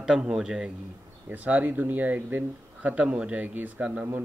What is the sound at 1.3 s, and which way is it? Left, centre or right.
Speech, right.